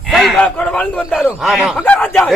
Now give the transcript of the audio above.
கூட வாழ்ந்து வந்தாலும் மகாராஜா.